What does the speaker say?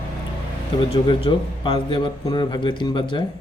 তবে যোগের যোগ, 5 দিয়ে আবার 15 ভাগলে 3 বার যায়।